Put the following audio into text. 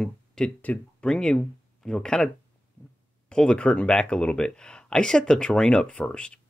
To bring you, kind of pull the curtain back a little bit, I set the terrain up first.